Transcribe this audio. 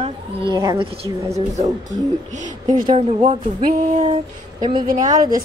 Yeah, look at you guys are so cute. They're starting to walk around. They're moving out of this.